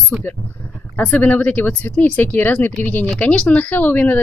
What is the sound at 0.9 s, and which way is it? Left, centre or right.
A woman's voice, left.